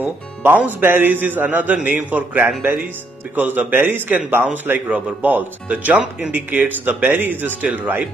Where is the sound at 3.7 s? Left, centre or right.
Right.